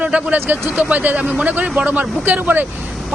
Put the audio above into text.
ঠাকুর আজকে জুতো পাইতে আমি মনে করি বড় মার বুকের উপরে।